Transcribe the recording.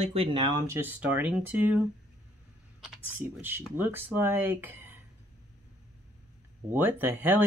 Liquid. Now I'm just starting to. Let's see what she looks like. What the hell?